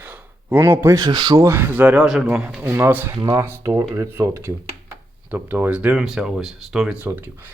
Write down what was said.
Воно пише, що заряджено у нас на 100%. Тобто ось дивимося, ось 100%.